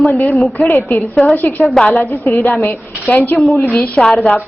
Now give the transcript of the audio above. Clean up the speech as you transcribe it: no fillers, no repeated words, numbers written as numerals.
मंदिर मुखेड येथील सहशिक्षक बालाजी श्रीरामे यांची मुलगी शारदा.